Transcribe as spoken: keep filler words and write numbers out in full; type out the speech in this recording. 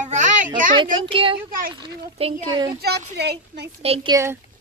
All right. Yeah. No, Okay, thank you. You guys. We will see ya. Thank You. Good job today. Nice to Thank you.